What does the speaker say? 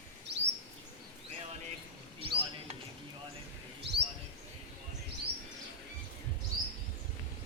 कपड़े वाले, कुर्ती वाले, लेगी वाले, ड्रेस वाले, पैंट वाले।